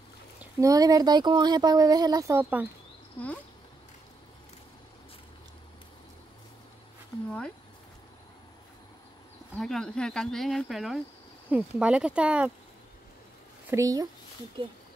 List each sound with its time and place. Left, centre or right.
0.4 s speech: centre
7.2 s speech: centre
9.6 s speech: centre
13.7 s speech: centre